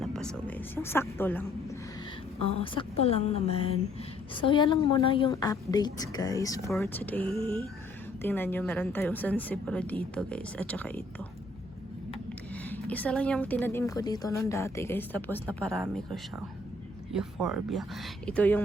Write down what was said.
Na paso, guys. Yung sakto lang. Oo, sakto lang naman. So, yan lang muna yung updates, guys, for today. Tingnan nyo, meron tayong sansipro dito, guys. At saka ito. Isa lang yung tinanim ko dito nung dati, guys. Tapos naparami ko siya. Euphorbia. Ito yung